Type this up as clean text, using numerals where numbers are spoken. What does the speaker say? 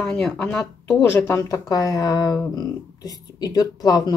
Она тоже там такая, то есть идет плавно.